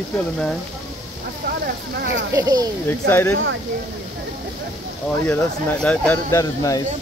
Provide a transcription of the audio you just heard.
You feeling, man? I saw that smile. You excited? Oh yeah, that's nice. That is nice.